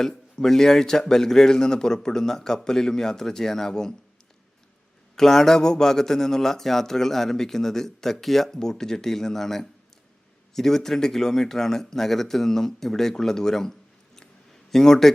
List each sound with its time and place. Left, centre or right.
0.0 s a man's voice: centre
5.1 s a man's voice: centre
14.2 s a sound: centre